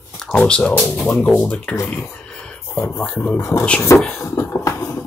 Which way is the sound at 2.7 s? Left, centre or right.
Left.